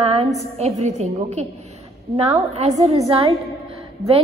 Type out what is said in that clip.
Everything. Okay, now as a result, when